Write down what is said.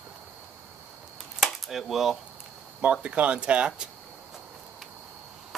It will mark the contact.